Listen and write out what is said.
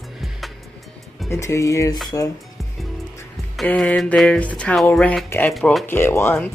In 2 years, so. And there's the towel rack. I broke it once.